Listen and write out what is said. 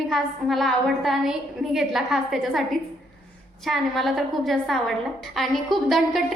खास मला आवडतं आणि मी घेतला खास त्याच्यासाठीच. छान आहे, मला तर खूप जास्त आवडला आणि खूप दणकट.